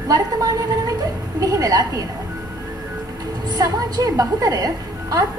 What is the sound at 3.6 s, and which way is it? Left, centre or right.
A woman's voice, right.